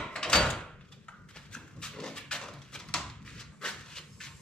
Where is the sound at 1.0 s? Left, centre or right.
Left.